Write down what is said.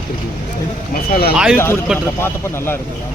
மசாலா ஆய்வுக்கு உட்பட்டு பார்த்தப்ப நல்லா இருந்தது.